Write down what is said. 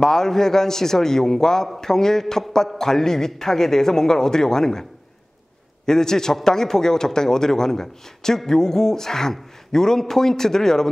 마을회관 시설 이용과 평일 텃밭 관리 위탁에 대해서 뭔가를 얻으려고 하는 거야. 이해됐지? 적당히 포기하고 적당히 얻으려고 하는 거야. 즉 요구사항, 요런 포인트들을 여러분.